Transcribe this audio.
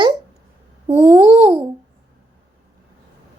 ஊ.